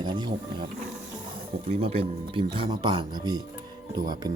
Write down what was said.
การที่6นะครับ6นี้มาเป็นพิมพ์ท่ามะปางครับพี่ดูครับเป็น